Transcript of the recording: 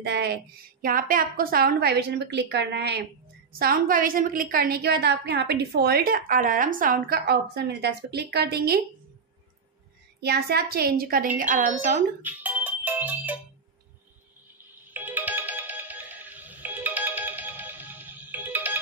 है। यहाँ पे आपको साउंड वाइब्रेशन पे क्लिक करना है। साउंड वाइब्रेशन पे क्लिक करने के बाद आपको यहाँ पे default alarm sound का ऑप्शन मिलता है, इस पर क्लिक कर देंगे। यहाँ से आप चेंज करेंगे अलार्म साउंड।